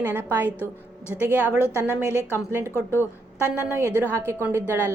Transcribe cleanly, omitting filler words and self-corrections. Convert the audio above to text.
ನೆನಪಾಯಿತು. ಜೊತೆಗೆ ಅವಳು ತನ್ನ ಮೇಲೆ ಕಂಪ್ಲೇಂಟ್ ಕೊಟ್ಟು ತನ್ನನ್ನು ಎದುರು ಹಾಕಿಕೊಂಡಿದ್ದಳಲ್ಲ.